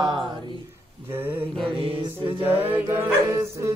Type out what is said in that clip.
Jai Ganesh Jai Ganesh.